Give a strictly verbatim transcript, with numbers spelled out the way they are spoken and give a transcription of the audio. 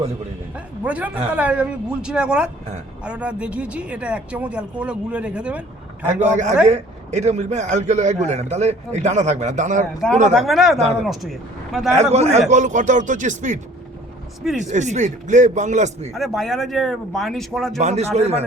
করে নিন। হ্যাঁ, বলেছিলাম না? তাহলে আমি গুলছি না এখন আর। হ্যাঁ। আর ওটা দেখিয়েছি, এটা এক চামচ অ্যালকোহলে গুলে রেখে দেবেন, ঠান্ডা হওয়ার পরে আগে আগে এটা মিলবে, অ্যালকোহল এক গুলে নেবেন, তাহলে এই দানা থাকবে না, দানার হ্যাঁ, দানাটা থাকবে না, দানাটা নষ্ট হয়ে যাবে। মানে দানাটা গুলে অ্যালকোহল অ্যালকোহল কথা অর্থ হচ্ছে speed. Spirit. Speed play Bangla speed. আরে বাজারে যে বার্নিশ করার জন্য কাঠের বার্নিশ করে।